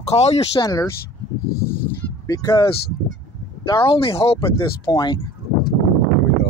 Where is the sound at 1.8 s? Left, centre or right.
Centre.